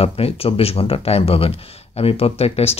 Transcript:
আপনি 24 ঘন্টা টাইম পাবেন। আমি প্রত্যেকটা।